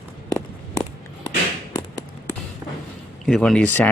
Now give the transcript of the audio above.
ఇదిగోండి ఈ.